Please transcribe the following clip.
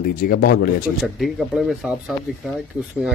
दीजिएगा, बहुत बढ़िया चीज़। चड्डी के कपड़े में साफ साफ दिख रहा है कि उसमें।